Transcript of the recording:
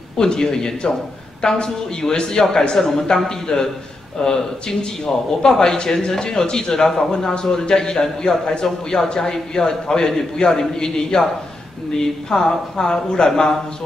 问题很严重。当初以为是要改善我们当地的经济吼，我爸爸以前曾经有记者来访问他说，人家宜兰不要，台中不要，嘉义不要，桃园也不要，你们云林要，你怕污染吗？他说。